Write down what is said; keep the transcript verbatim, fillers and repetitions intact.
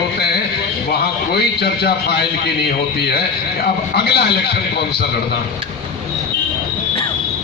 होते हैं, वहां कोई चर्चा फाइल की नहीं होती है कि अब अगला इलेक्शन कौन सा लड़ना।